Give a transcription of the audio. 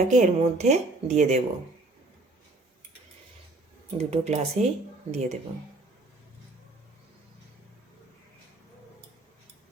এর মধ্যে দিয়ে দেব, দুটো গ্লাসেই দিয়ে দেব।